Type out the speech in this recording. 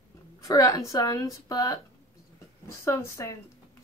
Forgotten Sons, but Sons stay.